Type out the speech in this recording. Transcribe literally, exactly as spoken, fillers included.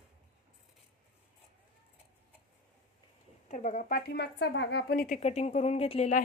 तर बघा, पाठीमागचा भाग आपण इथे कटिंग करून घेतलेला आहे.